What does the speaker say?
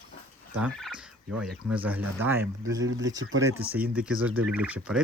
Так? Йо, як ми заглядаємо. Дуже люблять чепаритися, індики завжди люблять чепаритися.